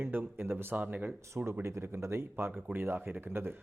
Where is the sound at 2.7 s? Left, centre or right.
Right.